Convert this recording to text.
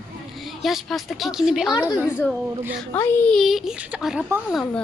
Yaş pasta kekini bir alalım. Bunlar da güzel olur bu arada. Ay, ilk önce araba alalım.